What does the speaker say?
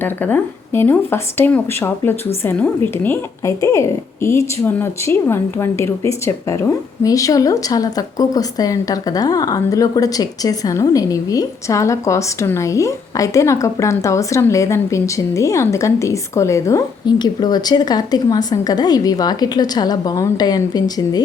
కదా. నేను first time ఒక షాప్లో చూశాను వీటిని. అయితే ఈచ్ వన్ వచ్చి 120 రూపీస్ చెప్పారు. మీషోలో చాలా తక్కువకు వస్తాయంటారు కదా, అందులో కూడా చెక్ చేశాను నేను. ఇవి చాలా కాస్ట్ ఉన్నాయి. అయితే నాకు అప్పుడు అంత అవసరం లేదనిపించింది, అందుకని తీసుకోలేదు. ఇంక ఇప్పుడు వచ్చేది కార్తీక మాసం కదా, ఇవి వాకిట్లో చాలా బాగుంటాయి అనిపించింది.